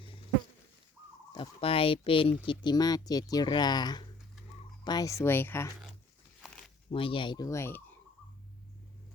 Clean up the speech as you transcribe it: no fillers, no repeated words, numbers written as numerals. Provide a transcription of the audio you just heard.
ต่อไปเป็นกิติมาเจจิรา ป้ายสวยค่ะ หัวใหญ่ด้วย